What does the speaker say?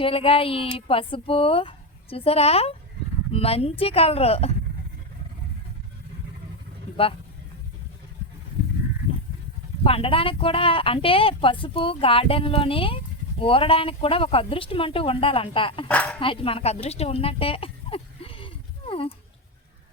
యాక్చువల్గా ఈ పసుపు చూసారా, మంచి కలరు. బా పండడానికి కూడా, అంటే పసుపు గార్డెన్లోని ఊరడానికి కూడా ఒక అదృష్టం అంటూ ఉండాలంట. అయితే మనకు అదృష్టం ఉన్నట్టే.